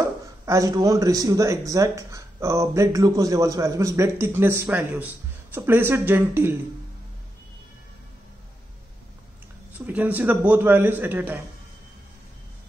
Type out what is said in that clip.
As it won't receive the exact blood glucose levels values, means blood thickness values. So place it gently. So we can see the both values at a time.